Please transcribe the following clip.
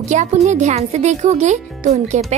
कि आप उन्हें ध्यान से देखोगे तो उनके पैर।